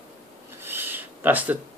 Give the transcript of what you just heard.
That's the